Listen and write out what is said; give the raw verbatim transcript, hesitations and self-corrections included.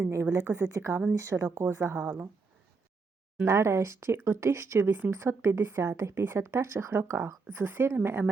І велику зацікавленість широкого загалу. Нарешті, у тисяча вісімсот п'ятдесятих — п'ятдесят перших роках зусиллями М.